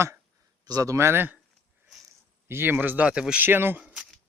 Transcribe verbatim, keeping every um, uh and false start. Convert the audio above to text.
Позаду мене. Їм роздати вощину.